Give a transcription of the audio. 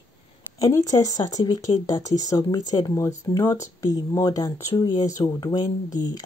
Any test certificate that is submitted must not be more than 2 years old when the